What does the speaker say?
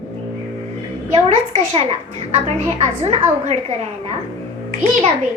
एवढंच कशाला, आपण हे अजून अवघड करायला ही डबे.